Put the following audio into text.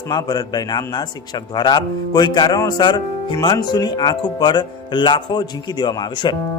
ભરતભાઈ નામના શિક્ષક દ્વારા કોઈ કારણોસર હિમાંશુની આંખ ઉપર લાફો ઝીંકી દેવામાં આવ્યો છે.